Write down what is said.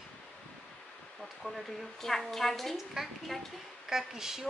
What color do you call Khaki? That? Khaki. Khaki? Khaki.